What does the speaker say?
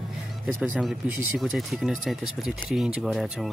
त्यसपछि हामीले पिसिसीको चाहिँ थिकनेस चाहिँ त्यसपछि 3 इन्च गरेका छौँ।